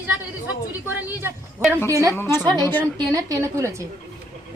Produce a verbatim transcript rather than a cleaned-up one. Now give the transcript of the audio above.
যদি সব চুরি করে নিয়ে যায়, এরকম টেনে মশার এইটা এরকম টেনে টেনে তুলেছে।